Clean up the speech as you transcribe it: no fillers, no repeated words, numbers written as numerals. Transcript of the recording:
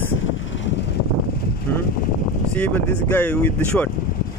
See even this guy with the short.